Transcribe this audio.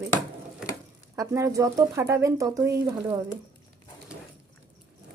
আপনারা যত ফাটাবেন ততই ভালো হবে।